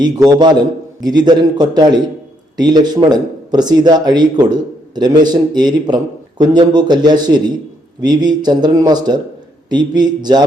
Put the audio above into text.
E Gopalan, Giridharan Kottali, T Lakshmanan, Praseetha Azhikode, Rameshan Eripram, Kunhambu Kalliasseri, V Chandran master, TP.